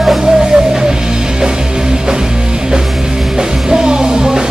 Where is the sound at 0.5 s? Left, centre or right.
Centre.